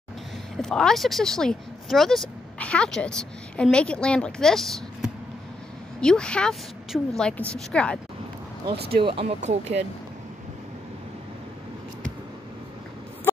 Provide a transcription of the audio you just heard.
If I successfully throw this hatchet and make it land like this, you have to like and subscribe. Let's do it. I'm a cool kid.